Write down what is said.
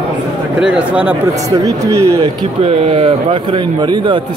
Grega, sva na predstavitvi ekipe Bahrain Merida. Ti